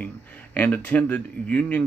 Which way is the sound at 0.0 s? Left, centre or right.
Left.